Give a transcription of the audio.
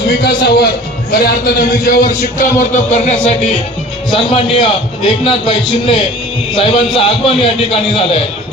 विकासावर खऱ्या अर्थानं विजयावर शिक्कामोर्तब करण्यासाठी सन्माननीय एकनाथभाई शिंदे साहेबांचं आगमन या ठिकाणी झालंय.